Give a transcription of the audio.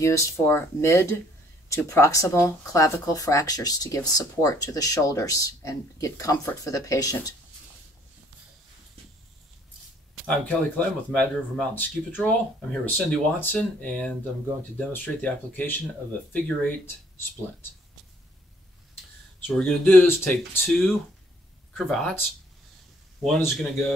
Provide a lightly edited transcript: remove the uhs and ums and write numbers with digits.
Used for mid to proximal clavicle fractures to give support to the shoulders and get comfort for the patient. I'm Kelly Clem with Mad River Mountain Ski Patrol. I'm here with Cindy Watson, and I'm going to demonstrate the application of a figure eight splint. So what we're going to do is take two cravats. One is going to go